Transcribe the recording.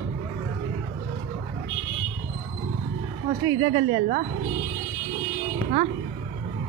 Mostly ಇದೇ ಗಲ್ಲಿ ಅಲ್ವಾ? ಹಾಂ.